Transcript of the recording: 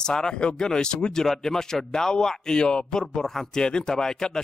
Khasaare xooggan oo isugu jiro dhimasho, dhaawac iyo burbur hantiyeed intaba ay ka.